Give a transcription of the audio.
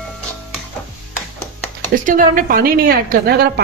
इसके अंदर हमने पानी नहीं ऐड करना है। अगर आप